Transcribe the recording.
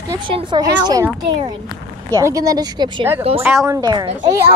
Description for his channel. Darren. Yeah. Link in the description. Go Alan Darren.